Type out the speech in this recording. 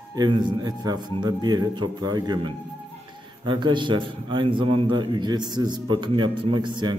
Evinizin etrafında bir yere toprağa gömün. Arkadaşlar, aynı zamanda ücretsiz bakım yaptırmak isteyen